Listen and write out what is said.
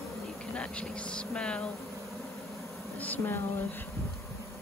You can actually smell the smell of